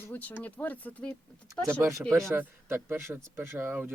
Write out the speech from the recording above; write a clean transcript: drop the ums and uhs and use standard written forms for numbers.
Озвучування творів. Це твій Це перший experience? Так, перша аудіо.